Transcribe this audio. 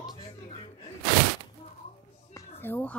So hot.